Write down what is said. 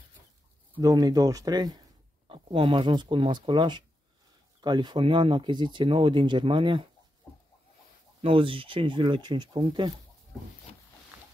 2023. Acum am ajuns cu un masculaș californian, achiziție nouă din Germania, 95,5 puncte.